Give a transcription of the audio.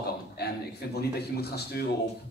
Kan. En ik vind wel niet dat je moet gaan sturen op.